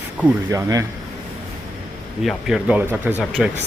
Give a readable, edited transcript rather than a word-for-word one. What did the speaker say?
Wkurwia, nie? Ja pierdolę, tak to jest, jak człowiek.